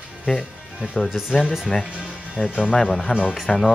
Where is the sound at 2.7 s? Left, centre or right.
Centre.